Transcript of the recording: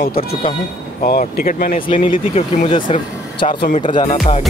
उतर चुका हूँ और टिकट मैंने इसलिए नहीं ली थी क्योंकि मुझे सिर्फ 400 मीटर जाना था आगे।